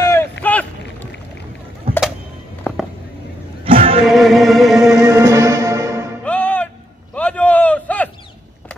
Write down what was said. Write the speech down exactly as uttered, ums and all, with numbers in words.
बाजू।